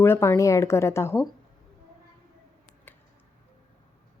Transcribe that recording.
पाणी ॲड करत आहोत.